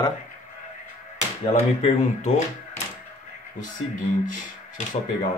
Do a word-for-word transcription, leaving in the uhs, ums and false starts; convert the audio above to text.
E ela me perguntou o seguinte. Deixa eu só pegar.